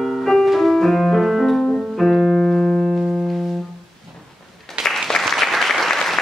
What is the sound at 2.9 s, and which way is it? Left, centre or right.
Music, centre.